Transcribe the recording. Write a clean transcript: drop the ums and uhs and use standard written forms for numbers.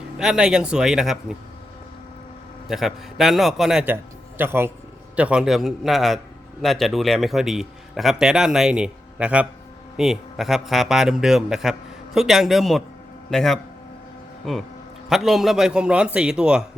ด้านในยังสวยนะครับนี่ นะครับ ด้านนอกก็น่าจะเจ้าของเดิมน่าจะดูแลไม่ค่อยดีนะครับ แต่ด้านในนี่นะครับ นี่นะครับคาปาเดิมๆนะครับ ทุกอย่างเดิมหมดนะครับ พัดลมระบายความร้อน 4 ตัว